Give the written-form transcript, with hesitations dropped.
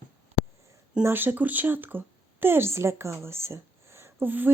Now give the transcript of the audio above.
Наше курчатко теж злякалося.